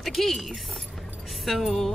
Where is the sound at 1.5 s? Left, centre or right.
Centre.